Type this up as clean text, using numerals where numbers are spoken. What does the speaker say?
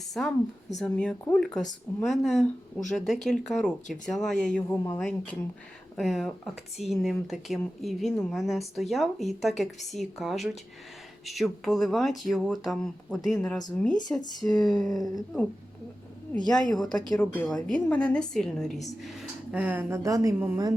Сам заміокулькас у мене вже декілька років. Взяла я його маленьким акційним таким, і він у мене стояв. І так як всі кажуть, щоб поливати його там один раз у місяць, ну, я його так і робила. Він в мене не сильно ріс. На даний момент.